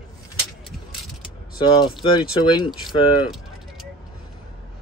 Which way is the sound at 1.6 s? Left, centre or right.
Centre.